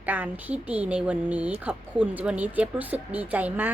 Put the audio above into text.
การณ์ที่ดีในวันนี้ขอบคุณวันนี้เจี๊ยบรู้สึกดีใจมาก